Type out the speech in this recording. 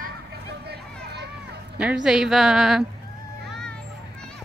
There's Ava.